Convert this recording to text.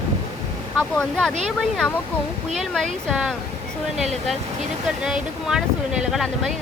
அப்போ வந்து அதே மாதிரி நமக்கும் புயல் மாதிரி சூழ்நிலைகள், இடுக்கமான சூழ்நிலைகள் அந்த மாதிரி.